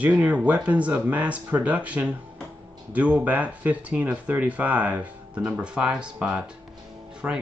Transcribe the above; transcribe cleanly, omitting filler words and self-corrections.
Jr., Weapons of Mass Production, dual bat, 15 of 35, the number 5 spot. Frank.